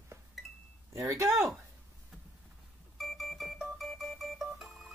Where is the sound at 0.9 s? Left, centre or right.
Right.